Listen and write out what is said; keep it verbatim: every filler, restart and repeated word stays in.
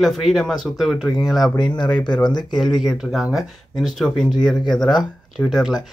இல்லை ஃப்ரீடமாக சுற்ற விட்டுருக்கீங்களா அப்படின்னு நிறைய பேர் வந்து கேள்வி கேட்டிருக்காங்க மினிஸ்ட்ரி ஆஃப் இன்டீரியருக்கு எதிராக ட்விட்டரில்.